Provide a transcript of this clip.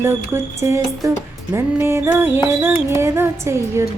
గుచ్చేస్తూ నన్నేదో ఏదో ఏదో చెయ్యొద్దు.